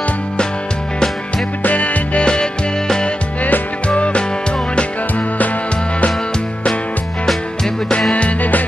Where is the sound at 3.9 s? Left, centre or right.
Left.